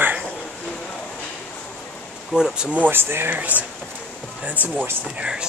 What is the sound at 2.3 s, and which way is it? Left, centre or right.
Speech, centre.